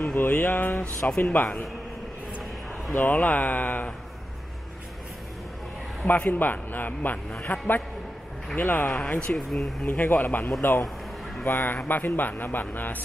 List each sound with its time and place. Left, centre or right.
0.0 s a man's voice: left
3.0 s speech: left
6.0 s a man's voice: left
8.5 s speech: left
9.0 s speech: centre
9.5 s speech: centre
9.8 s a man's voice: left